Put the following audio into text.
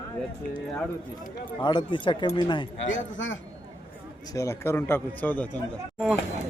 याचे 38. 38च्या कमी नाही. चला, करून टाकू 14 तुमचा.